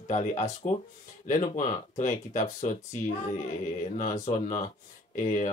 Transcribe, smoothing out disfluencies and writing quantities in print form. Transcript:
T ale Asko. Lè nou pran tren ki t ap sòti nan zòn nan.